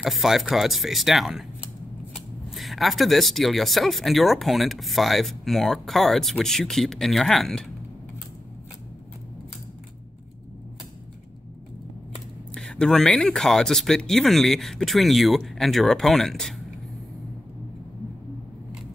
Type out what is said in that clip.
Of 5 cards face down. After this, deal yourself and your opponent 5 more cards, which you keep in your hand. The remaining cards are split evenly between you and your opponent.